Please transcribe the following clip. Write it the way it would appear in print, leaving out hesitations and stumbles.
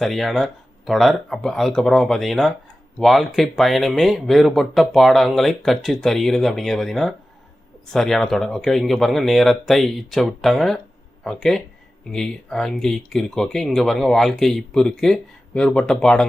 சரியான தொடர். அப்போ அதுக்கப்புறமா பார்த்தீங்கன்னா வாழ்க்கை பயணமே வேறுபட்ட பாடங்களை கற்றுத் தருகிறது அப்படிங்கிறது பார்த்தீங்கன்னா சரியான தொடர். ஓகே, இங்கே பாருங்கள், நேரத்தை இச்ச விட்டாங்க. ஓகே, இங்கே இக்கு இருக்குது. ஓகே, இங்கே பாருங்கள், வாழ்க்கை இப்பு இருக்குது, வேறுபட்ட பாடங்கள்.